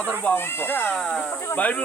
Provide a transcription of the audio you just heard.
భావంతో బైబిల్.